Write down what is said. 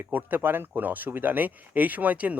করতে পারেন, কোনো অসুবিধা নেই। এই সময় যে।